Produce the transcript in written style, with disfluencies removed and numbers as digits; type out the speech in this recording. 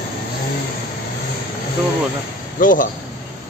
Roja. Roja.